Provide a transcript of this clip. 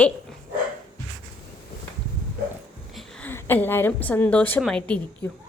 എല്ലാവരും സന്തോഷമായിട്ടിരിക്കൂ.